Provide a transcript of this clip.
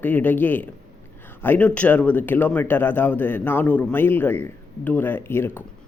இடையே 560 கிலோமீட்டர், அதாவது 400 மைல்கள் தூர இருக்கும்.